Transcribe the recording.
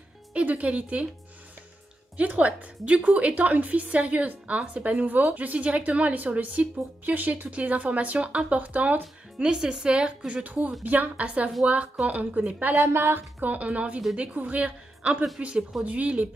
et de qualité. J'ai trop hâte. Du coup, étant une fille sérieuse, hein, c'est pas nouveau, je suis directement allée sur le site pour piocher toutes les informations importantes, nécessaires, que je trouve bien à savoir quand on ne connaît pas la marque, quand on a envie de découvrir un peu plus les produits, les